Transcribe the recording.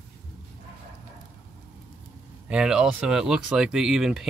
And also it looks like they even